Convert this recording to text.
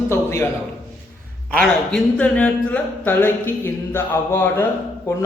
தகுதியானவர். ஆனால் இந்த நேரத்தில் தலைக்கு இந்த அவார்டை கொண்டு.